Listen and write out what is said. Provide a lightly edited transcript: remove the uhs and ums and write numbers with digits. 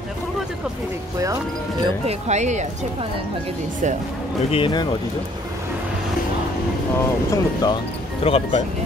네, 컴포즈 커피도 있고요. 네. 옆에 과일 야채 파는 가게도 있어요. 여기는 어디죠? 아, 엄청 높다. 들어가 볼까요?